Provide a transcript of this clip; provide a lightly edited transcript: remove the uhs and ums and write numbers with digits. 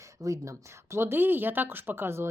Видно. Плоди я також показувала.